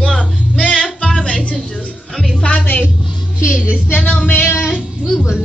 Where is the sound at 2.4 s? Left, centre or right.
Left.